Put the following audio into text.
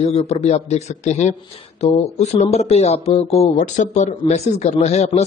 के ऊपर भी आप देख सकते हैं। तो उस नंबर पे आपको व्हाट्सएप पर मैसेज करना है, अपना।